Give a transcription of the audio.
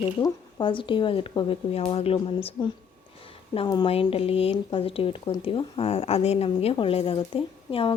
ಅದು ಪಾಸಿಟಿವ್ ಆಗಿ ಇಟ್ಕೋಬೇಕು ಯಾವಾಗಲೂ ಮನಸ್ಸು. ನಾವು ಮೈಂಡಲ್ಲಿ ಏನು ಪಾಸಿಟಿವ್ ಇಟ್ಕೊತೀವೋ ಅದೇ ನಮಗೆ ಒಳ್ಳೆಯದಾಗುತ್ತೆ. ಯಾವಾಗ.